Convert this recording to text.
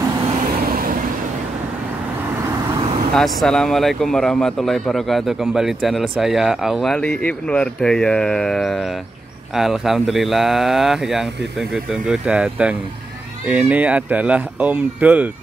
Assalamualaikum warahmatullahi wabarakatuh. Kembali channel saya Awali Ibnu Wardaya. Alhamdulillah yang ditunggu-tunggu datang. Ini adalah Om Dul.